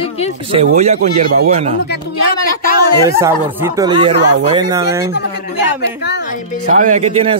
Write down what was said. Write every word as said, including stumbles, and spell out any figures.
Cebolla con hierbabuena. El saborcito de la hierbabuena, ven. ¿Sabe qué tiene?